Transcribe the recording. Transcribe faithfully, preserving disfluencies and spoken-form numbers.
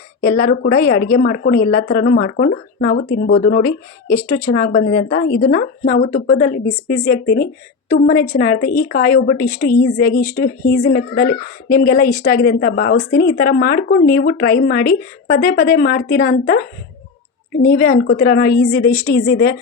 ಎಲ್ಲರೂ ಕೂಡ ಈ ಅಡುಗೆ ಮಾಡ್ಕೊಂಡು ಎಲ್ಲ ಥರನೂ ಮಾಡ್ಕೊಂಡು ನಾವು ತಿನ್ಬೋದು. ನೋಡಿ ಎಷ್ಟು ಚೆನ್ನಾಗಿ ಬಂದಿದೆ ಅಂತ. ಇದನ್ನು ನಾವು ತುಪ್ಪದಲ್ಲಿ ಬಿಸಿ ಬಿಸಿಯಾಗಿ ತಿನ್ನಿ, ತುಂಬಾ ಚೆನ್ನಾಗಿರುತ್ತೆ. ಈ ಕಾಯಿ ಒಬ್ಬಟ್ಟು ಇಷ್ಟು ಈಸಿಯಾಗಿ, ಇಷ್ಟು ಈಸಿ ಮೆಥಡಲ್ಲಿ ನಿಮಗೆಲ್ಲ ಇಷ್ಟ ಆಗಿದೆ ಅಂತ ಭಾವಿಸ್ತೀನಿ. ಈ ಥರ ಮಾಡ್ಕೊಂಡು ನೀವು ಟ್ರೈ ಮಾಡಿ, ಪದೇ ಪದೇ ಮಾಡ್ತೀರಾ ಅಂತ ನೀವೇ ಅನ್ಕೋತೀರ, ನಾವು ಈಸಿ ಇದೆ, ಇಷ್ಟು ಈಸಿ ಇದೆ.